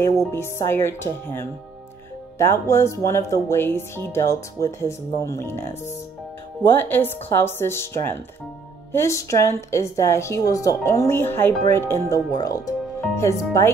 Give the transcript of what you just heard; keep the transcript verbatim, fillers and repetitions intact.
They will be sired to him. That was one of the ways he dealt with his loneliness. What is Klaus's strength? His strength is that he was the only hybrid in the world. His bite